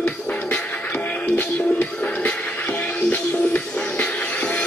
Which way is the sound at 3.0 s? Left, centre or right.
Left.